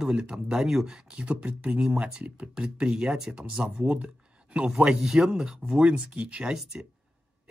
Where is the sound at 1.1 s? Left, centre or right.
Right.